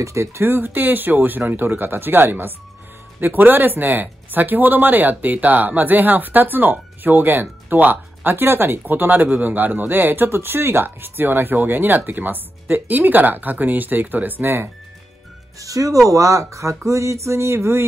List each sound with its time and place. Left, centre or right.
0.0 s speech: right
15.6 s speech: right